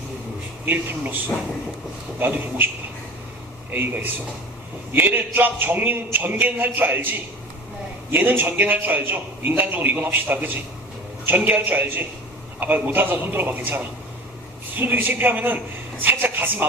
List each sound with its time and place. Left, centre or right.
0.6 s a man's voice: right
3.7 s a man's voice: right